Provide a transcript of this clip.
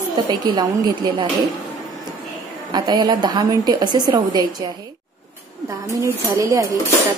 मस्तपैकी लावून घेतलेला आहे. आता याला 10 मिनिटे असेच राहू द्यायचे आहे. 10 मिनिट झालेले आहे. आता.